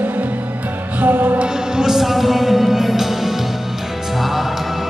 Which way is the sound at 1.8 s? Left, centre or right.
Centre.